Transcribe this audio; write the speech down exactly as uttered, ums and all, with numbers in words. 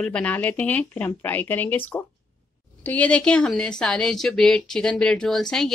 बना लेते हैं, फिर हम फ्राई करेंगे इसको। तो ये देखें, हमने सारे जो bread chicken bread roles हैं।